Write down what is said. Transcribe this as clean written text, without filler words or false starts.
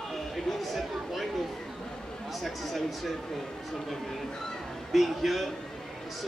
It was a central point of success, I would say, for Slumdog Millionaire. Being here.